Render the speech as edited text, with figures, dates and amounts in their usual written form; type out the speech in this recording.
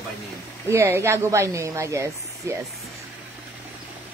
By name. Yeah, it gotta go by name, I guess. Yes.